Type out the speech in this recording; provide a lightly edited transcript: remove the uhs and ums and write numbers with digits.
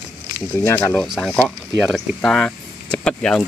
Tentunya kalau sangkok biar kita cepet ya.